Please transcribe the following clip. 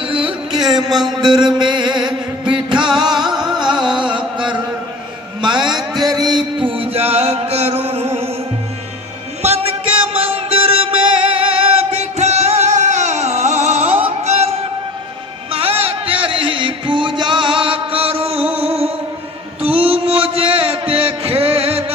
के मंदिर में बिठा कर मैं तेरी पूजा करूं, मन के मंदिर में बिठा कर मैं तेरी पूजा करूं, तू मुझे देखे।